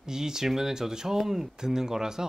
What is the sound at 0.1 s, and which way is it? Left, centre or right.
Speech, centre.